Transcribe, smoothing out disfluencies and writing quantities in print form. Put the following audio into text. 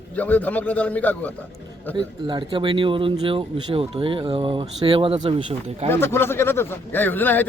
ज्यामध्ये धमक नाही त्याला मी काय करू आता? हे लाडक्या बहिणीवरून जो विषय होतोय, श्रेयवादाचा विषय होतोय, काय? मी आता खुलासा केला त्याचा. या योजना आहे.